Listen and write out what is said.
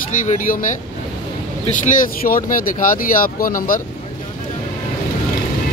पिछली वीडियो में, पिछले शॉर्ट में दिखा दिया आपको नंबर।